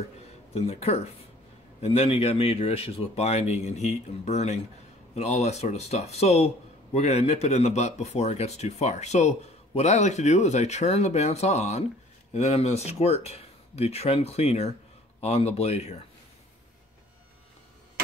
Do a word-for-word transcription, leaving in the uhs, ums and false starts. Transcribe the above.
Than the kerf. And then you got major issues with binding and heat and burning and all that sort of stuff. So we're gonna nip it in the butt before it gets too far. So what I like to do is I turn the bandsaw on, and then I'm gonna squirt the Trend cleaner on the blade here.